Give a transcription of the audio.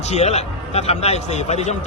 เชียร์แหละถ้าทำได้อีก4ไฟต์ที่ช่อง